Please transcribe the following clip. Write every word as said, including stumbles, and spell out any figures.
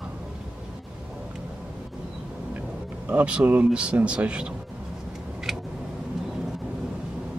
Absolutely sensational.